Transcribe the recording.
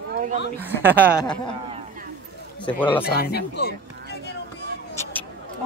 Se fue la lasaña.